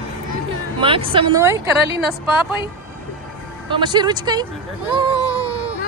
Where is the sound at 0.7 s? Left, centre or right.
Centre.